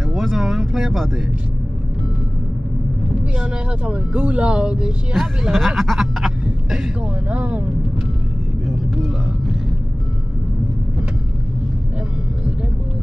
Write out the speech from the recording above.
Warzone, don't play about that. You be on that whole time with gulag and shit. I be like, what's going on? You be on the gulag, man. That mug.